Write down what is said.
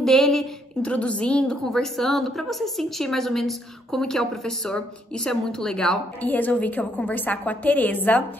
Dele introduzindo, conversando, para você sentir mais ou menos como que é o professor. Isso é muito legal. E resolvi que eu vou conversar com a Tereza.